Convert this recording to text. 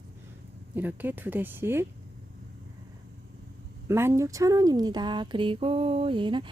이렇게 두 대씩 16,000원입니다. 그리고 얘는